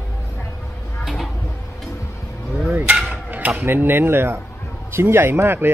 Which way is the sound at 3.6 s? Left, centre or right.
Right.